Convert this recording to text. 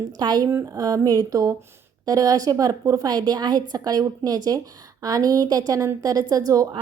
Time मिळतो. तर असे भरपूर फायदे आहेत सकाळी उठण्याचे. आणि त्याच्यानंतरचा जो.